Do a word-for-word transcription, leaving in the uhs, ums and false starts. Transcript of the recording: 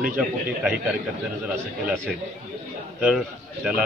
पोटी काही कार्यकर्त्यांना जर असं केलं असेल तर त्याला.